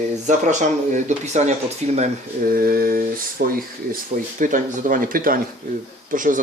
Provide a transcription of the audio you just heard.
Zapraszam do pisania pod filmem swoich pytań, zadawanie pytań. Proszę o